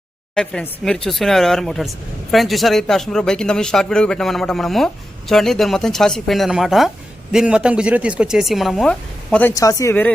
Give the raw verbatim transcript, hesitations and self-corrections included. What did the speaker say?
Hi friends, మీరు చూస్తున్నారు are Motors. Friends, చూసారు, ఈ passion pro bike ఇంత షార్ట్ వీడియో పెట్టాం అనమాట మనము. చూడండి, దీని మొత్తం చాసీ పోయింది అనమాట. దీనికి మొత్తం గుజరాత్ తీసుకొచ్చేసి మనము మొత్తం చాసీ వేరే.